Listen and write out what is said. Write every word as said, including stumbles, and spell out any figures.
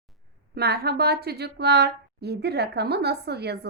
Merhaba çocuklar. yedi rakamı nasıl yazılır?